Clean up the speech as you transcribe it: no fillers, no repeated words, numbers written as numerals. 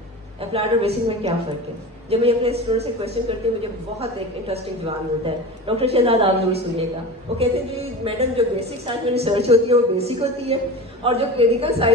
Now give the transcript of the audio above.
Applied और basic में क्या फ़र्क है? जब मैं अपने स्टूडेंट से क्वेश्चन करती हूँ, मुझे बहुत एक इंटरेस्टिंग जवाब मिलता है। डॉक्टर शहजाद, आप ज़रूर सुनिएगा। वो कहते हैं, जी मैडम, जो बेसिक साइंस में रिसर्च होती है वो बेसिक होती है और जो क्लिनिकल साइंस।